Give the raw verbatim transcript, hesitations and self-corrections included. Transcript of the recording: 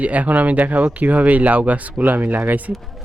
এখন আমি দেখাবো কিভাবে এই লাউ গাছগুলো আমি লাগাইছি।